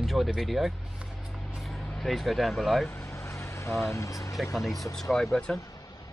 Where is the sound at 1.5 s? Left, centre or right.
Centre.